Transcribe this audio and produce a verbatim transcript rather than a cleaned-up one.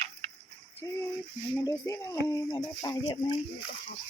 ชื่อไหนมาดูซิน้องเนยเราได้ปลาเยอะไหม